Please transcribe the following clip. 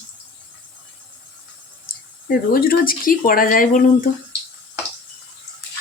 রোজ রোজ কি করা যায় বলুন তো?